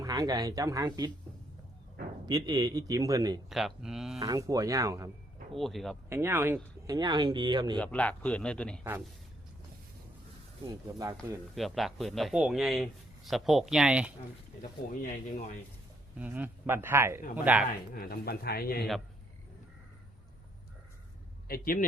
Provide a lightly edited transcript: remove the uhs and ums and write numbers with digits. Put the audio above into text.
หางไก่จับหางปิด ปิดอีจิ๋มเพิ่นนี่ ครับ หางพัวยาวครับ โอ้สิครับ แหงยาวแหงยาวแหงดีครับนี่ เกือบลากพื้นเลยตัวนี้ ครับเกือบลากพื้น เกือบลากพื้นเลย สะโพกใหญ่ สะโพกใหญ่ ครับสะโพกใหญ่จังหน่อย บันท้ายหูดาก ทำบันท้ายใหญ่ นี่ครับ ไอ้จิ้ม